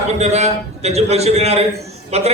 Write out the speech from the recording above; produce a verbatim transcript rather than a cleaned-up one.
आपण त्यांना त्यांचे पैसे देणार आहे. पत्र.